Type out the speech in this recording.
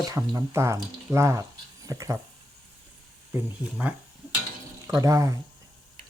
ทำน้ำตาลราดนะครับ เป็นหิมะ ก็ได้